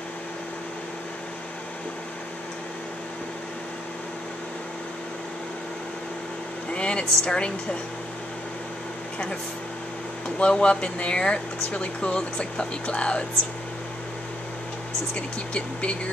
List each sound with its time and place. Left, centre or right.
6.7 s speech: left
10.4 s speech: left
15.1 s speech: left